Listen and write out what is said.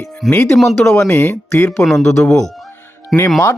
నీతిమంతుడవని తీర్పు నొందుదువు. నీ మాట.